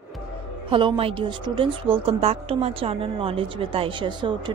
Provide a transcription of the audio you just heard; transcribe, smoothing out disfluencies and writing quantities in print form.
Hello my dear students, welcome back to my channel Knowledge with Aisha. So